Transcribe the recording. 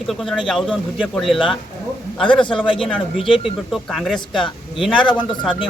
ಕೇಳ್ಕೊಂಡ್ರೆ ನನಗೆ ಯಾವುದೋ ಒಂದು ಹುದ್ದೆ ಕೊಡಲಿಲ್ಲ. ಅದರ ಸಲುವಾಗಿ ನಾನು BJP ಬಿಟ್ಟು ಕಾಂಗ್ರೆಸ್ಗೆ ಏನಾರ ಒಂದು ಸಾಧನೆ.